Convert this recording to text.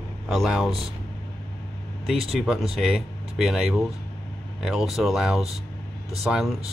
Allows these two buttons here to be enabled. It also allows the silence.